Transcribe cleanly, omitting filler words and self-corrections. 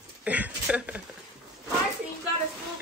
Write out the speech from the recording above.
Carson, you got a spoon.